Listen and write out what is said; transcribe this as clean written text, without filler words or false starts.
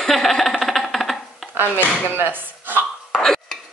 I'm making a mess.